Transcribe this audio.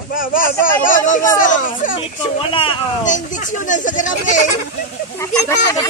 Ba, ba, ba, ba, ba, ba. Dito, wala, oh. Naindiksyon na sa grabe. Hindi na.